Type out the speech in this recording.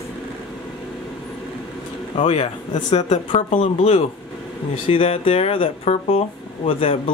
Oh yeah, that's that purple and blue. Can you see that there? That purple with that blue.